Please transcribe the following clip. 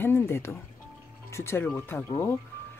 했는데도 주체를 못하고.